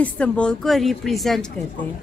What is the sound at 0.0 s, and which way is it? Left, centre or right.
A woman's voice, centre.